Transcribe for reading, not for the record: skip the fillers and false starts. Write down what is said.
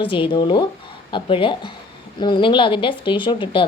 ചെയ്തോളൂ. അപ്പോൾ നിങ്ങളതിന്റെ സ്ക്രീൻഷോട്ട് ഇട്ട്.